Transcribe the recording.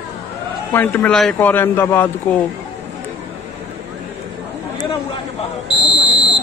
Point मिला एक और अहमदाबाद को।